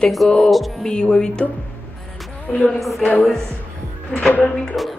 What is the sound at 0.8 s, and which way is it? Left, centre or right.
Speech, centre.